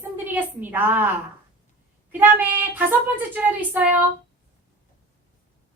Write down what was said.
말씀드리겠습니다. 그 다음에 다섯 번째 줄에도 있어요.